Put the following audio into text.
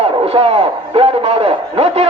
உஷார், பின்னாடி மாடு. 100.